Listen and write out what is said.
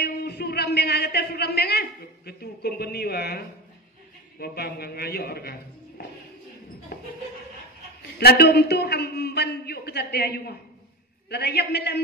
u suram me nga, katæ suram me nga. Katu company wa bam nga, nga yoh ar ka. Lada ym tu ham ban yoh kjat de ha yung. Lada yap me lem.